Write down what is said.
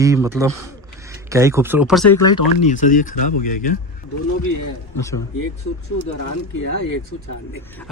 मतलब क्या ही खूबसूरत। ऊपर से एक लाइट ऑन नहीं है सर, ये खराब हो गया है क्या? दोनों भी है। अच्छा। एक स्विच उधर ऑन किया, एक स्विच ऑन नहीं।